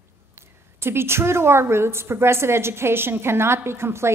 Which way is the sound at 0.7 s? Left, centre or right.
Right.